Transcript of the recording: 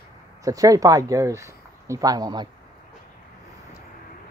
So Cherry Pie goes. He probably won't like.